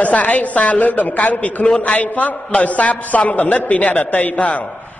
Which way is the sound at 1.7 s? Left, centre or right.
Left.